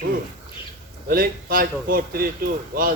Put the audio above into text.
Rolling, 5 4 3 2 1।